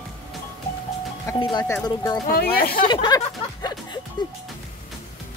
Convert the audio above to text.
I can be like that little girl from last year.